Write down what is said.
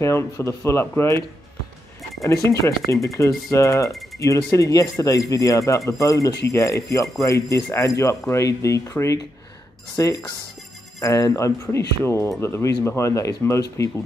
Count for the full upgrade. And it's interesting because you'll have seen in yesterday's video about the bonus you get if you upgrade this and you upgrade the Krieg 6. And I'm pretty sure that the reason behind that is most people